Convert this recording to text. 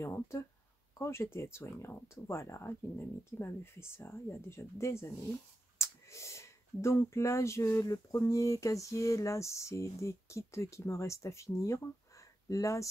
Quand j'étais aide-soignante, voilà, une amie qui m'avait fait ça il y a déjà des années. Donc là, le premier casier, là, c'est des kits qui me restent à finir. Là,